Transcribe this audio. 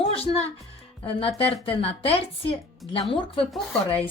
Можна натерти на терці для моркви по-корейськи.